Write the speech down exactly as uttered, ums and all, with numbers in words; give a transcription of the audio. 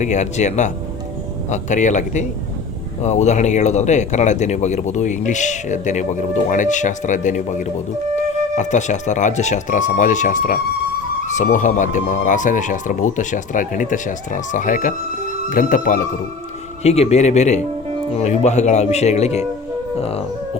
ಅರ್ಜಿಯನ್ನು ಕರೆಯಲಾಗಿದೆ. ಆ, ಉದಾಹರಣೆಗೆ ಹೇಳೋದಾದರೆ ಕನ್ನಡ ಅಧ್ಯಯನ ವಿಭಾಗ ಇರ್ಬೋದು, ಇಂಗ್ಲೀಷ್ ಅಧ್ಯಯನ ವಿಭಾಗ ಇರ್ಬೋದು, ವಾಣಿಜ್ಯಶಾಸ್ತ್ರ ಅಧ್ಯಯನ ವಿಭಾಗ ಇರ್ಬೋದು, ಅರ್ಥಶಾಸ್ತ್ರ, ರಾಜ್ಯಶಾಸ್ತ್ರ, ಸಮಾಜಶಾಸ್ತ್ರ, ಸಮೂಹ ಮಾಧ್ಯಮ, ರಸಾಯನಶಾಸ್ತ್ರ, ಭೌತಶಾಸ್ತ್ರ, ಗಣಿತಶಾಸ್ತ್ರ, ಸಹಾಯಕ ಗ್ರಂಥಪಾಲಕರು, ಹೀಗೆ ಬೇರೆ ಬೇರೆ ಮ್, ವಿಭಾಗಗಳ ವಿಷಯಗಳಿಗೆ ಆ,.